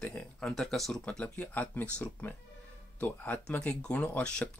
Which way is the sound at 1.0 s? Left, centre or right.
Centre.